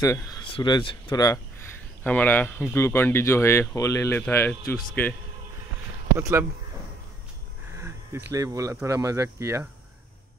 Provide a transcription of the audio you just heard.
सूरज थोड़ा हमारा Glucon D जो है वो ले लेता है चूस के, मतलब इसलिए बोला, थोड़ा मजाक किया।